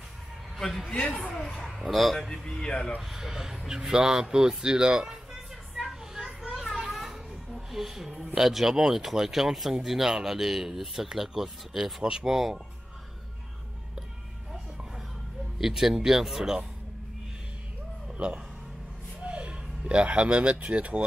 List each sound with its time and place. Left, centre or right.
0.6 s speech: centre
1.3 s speech: centre
1.7 s speech: centre
3.0 s speech: centre
5.8 s children playing: centre
8.4 s speech: centre
12.0 s speech: centre
15.6 s speech: centre
18.1 s music: right
19.2 s speech: right